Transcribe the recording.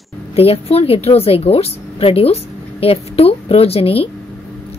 The F1 heterozygotes produce F2 progeny.